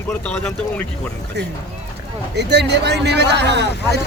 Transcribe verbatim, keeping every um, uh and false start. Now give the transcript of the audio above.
করে তারা জানতে পারে উনি কি করেন কাজ। এই তো নেবারই নেমে যায়। হ্যাঁ।